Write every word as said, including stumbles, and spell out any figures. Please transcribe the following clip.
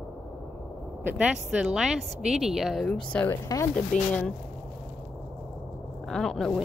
But that's the last video, so it had to be in, I don't know when.